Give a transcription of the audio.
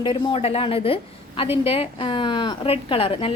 ഒരു മോഡലാണിത്. അതിന്റെ red colour, നല്ല.